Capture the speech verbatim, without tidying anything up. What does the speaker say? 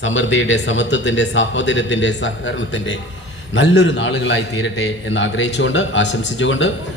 സമൃദ്ധിയുടെ, സമത്വത്തിന്റെ, സാഹോദര്യത്തിന്റെ, സഹകരണത്തിന്റെ നല്ലൊരു നാളുകളായി തീരട്ടെ എന്ന് ആഗ്രഹിച്ചുകൊണ്ട്, ആശംസിച്ചുകൊണ്ട്.